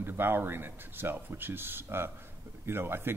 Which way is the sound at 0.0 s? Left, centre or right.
Right.